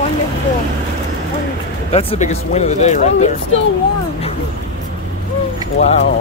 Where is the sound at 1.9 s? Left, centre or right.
Centre.